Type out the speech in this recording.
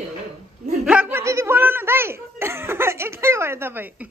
रकमा दिदी बोलाउनु दाइ, एक्लै भयो तपाईँ।